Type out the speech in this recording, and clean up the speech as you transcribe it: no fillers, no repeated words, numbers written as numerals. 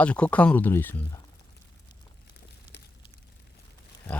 아주 극항으로 들어 있습니다.